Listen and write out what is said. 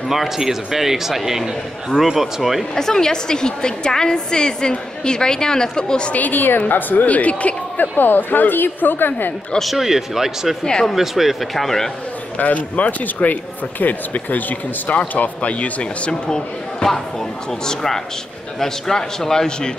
Martty is a very exciting robot toy. I saw him yesterday, he like dances and he's right now in the football stadium. Absolutely. You could kick footballs. How do you program him? I'll show you if you like. So if we come this way with the camera, Martty's great for kids because you can start off by using a simple platform called Scratch. Now Scratch allows you